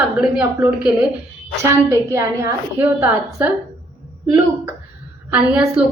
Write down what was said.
सगळे मी अपलोड केले छानपैकी. आणि हे होता आजचा लुक आणि याच लुक.